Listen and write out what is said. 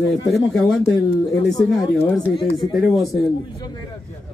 Esperemos que aguante el escenario, a ver si tenemos el...